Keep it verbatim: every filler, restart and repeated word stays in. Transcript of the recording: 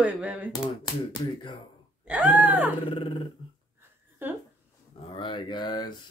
It, baby. One, two, three, go. Ah! All right, guys.